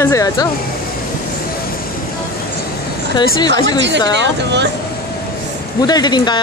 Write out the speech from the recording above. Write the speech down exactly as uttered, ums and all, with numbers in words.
해야죠. 열심히 마시고 있어요. 모델들인가요?